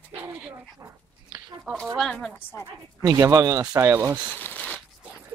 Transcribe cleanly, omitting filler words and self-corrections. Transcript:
Ó, valami van a szájában. Igen, valami van a szájában.